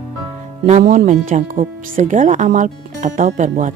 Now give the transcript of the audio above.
Namun mencangkup segala amal atau perbuatan.